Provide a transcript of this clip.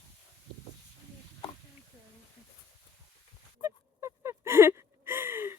Ні, тут не виходить.